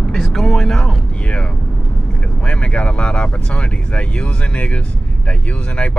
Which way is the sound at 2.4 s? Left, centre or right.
Left.